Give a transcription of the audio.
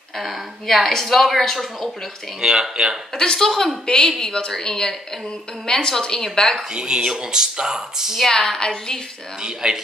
Ja, is het wel weer een soort van opluchting. Ja. Het is toch een baby wat er in je, een mens wat in je buik groeit. Die in je ontstaat. Ja, uit liefde. Die uit